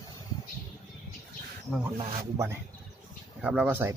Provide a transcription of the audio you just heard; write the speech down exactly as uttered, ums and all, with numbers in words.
มันหนากูบ้าเนี่ย นะครับแล้วก็ใส่